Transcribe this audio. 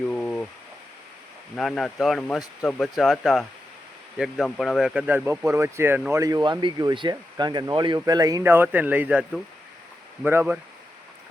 નાના ત્રણ મસ્ત બચ્ચા હતા એકદમ. પણ હવે કદાચ બપોર વચ્ચે નોળિયું આંબી ગયું હશે, કારણ કે નોળિયું પહેલાં ઈંડા હોતે ને લઈ જતું, બરાબર.